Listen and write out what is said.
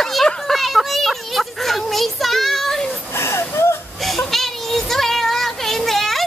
Ukulele, and he used to sing me songs. And he used to wear a little green vest.